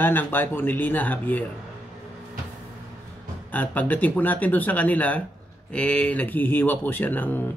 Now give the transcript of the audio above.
Ang bahay po ni Lina Javier. At pagdating po natin doon sa kanila, eh, naghihiwa po siya ng